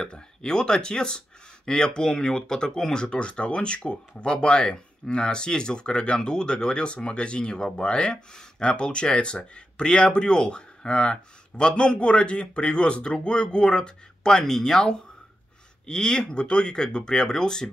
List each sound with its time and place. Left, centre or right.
0.0 s speech: left